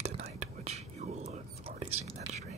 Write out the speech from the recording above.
tonight, which you will have already seen that stream.